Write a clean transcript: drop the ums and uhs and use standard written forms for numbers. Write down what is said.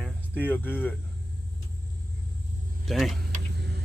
Still good. Dang.